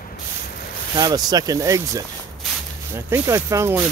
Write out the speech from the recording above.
Have a second exit. And I think I found one of